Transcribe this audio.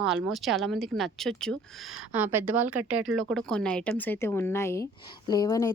Almost చాలామందికి నచ్చొచ్చు. పెద్దవాళ్ళు కట్టేటలో కూడా కొన్ని ఐటమ్స్ అయితే ఉన్నాయి, లేవని.